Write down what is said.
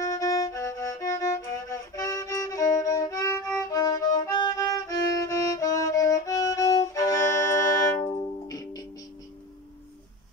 (no speech)